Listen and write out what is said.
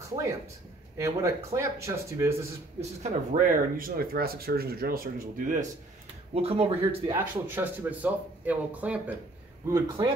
Clamped. And what a clamped chest tube is, this is kind of rare, and usually only thoracic surgeons or general surgeons will do this. We'll come over here to the actual chest tube itself and we'll clamp it. We would clamp